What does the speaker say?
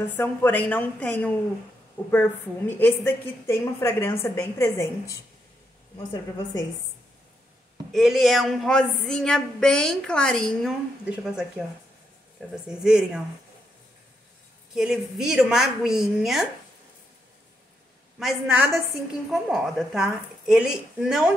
Porém, não tem o perfume. Esse daqui tem uma fragrância bem presente. Vou mostrar pra vocês. Ele é um rosinha bem clarinho. Deixa eu passar aqui, ó, pra vocês verem, ó. Que ele vira uma aguinha, mas nada assim que incomoda, tá? Ele não